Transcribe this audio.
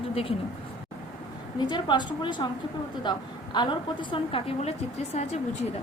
দেখে নিও। নিচের প্রশ্নগুলি সংক্ষেপে উত্তর দাও। আলোর প্রতিসরণ কাকে বলে চিত্রের সাহায্যে বুঝিয়ে দাও।